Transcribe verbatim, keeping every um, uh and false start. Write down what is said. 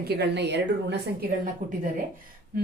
ಸಂಖ್ಯೆಗಳನ್ನ, ಎರಡು ಋಣ ಸಂಖ್ಯೆಗಳನ್ನ ಕೊಟ್ಟಿದ್ದಾರೆ.